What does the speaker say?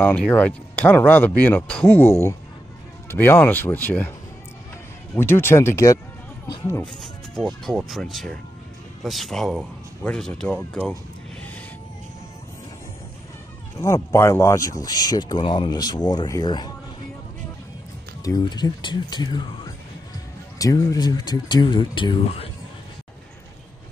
Here, I'd kind of rather be in a pool, to be honest with you. We do tend to get four paw prints here. Let's follow. Where does the dog go? A lot of biological shit going on in this water here. Do do do do do. Do do do do do do.